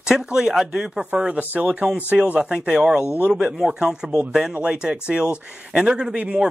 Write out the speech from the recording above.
Typically, I do prefer the silicone seals. I think they are a little bit more comfortable than the latex seals, and they're going to be more